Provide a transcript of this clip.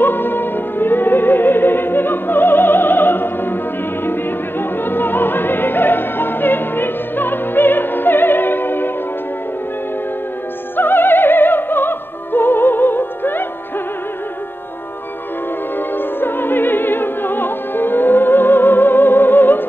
Sie doch gut, sie will mir doch nur zeigen, dass sie nicht an mir hängt. Sei doch gut, Quenquin, sei doch gut.